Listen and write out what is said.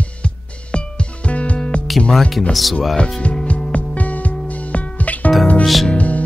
Que máquina suave tange.